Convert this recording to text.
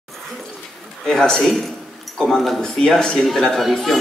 Es así como Andalucía siente la tradición.